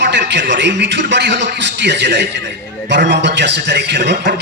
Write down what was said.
খেলোয়াড়। এই মিঠুর বাড়ি হলো কুষ্টিয়া জেলায়। 12 নম্বর জার্সিধারী খেলোয়াড়।